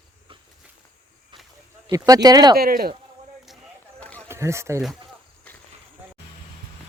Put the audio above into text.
22. ಕೇಳಿಸ್ತಾ ಇಲ್ಲ.